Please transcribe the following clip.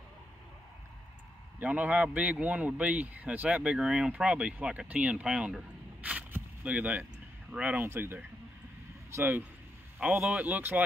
Y'all know how big one would be? That's that big around, probably like a 10 pounder. Look at that, right on through there. So, although it looks like